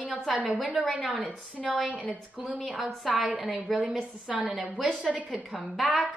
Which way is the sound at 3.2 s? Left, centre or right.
Right.